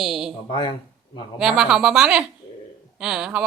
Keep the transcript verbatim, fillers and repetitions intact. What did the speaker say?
หอมป้ายังมาหอม เนี่ยมาหอมป๊าป๊าเนี่ย อ่าหอม